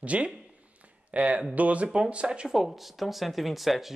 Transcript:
De 12,7 volts. Então, 127